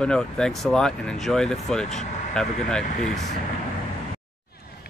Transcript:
A note. Thanks a lot and enjoy the footage. Have a good night. Peace.